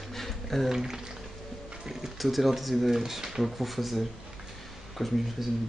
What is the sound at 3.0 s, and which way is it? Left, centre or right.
Speech, centre.